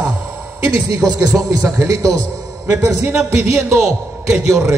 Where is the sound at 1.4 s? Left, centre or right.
Right.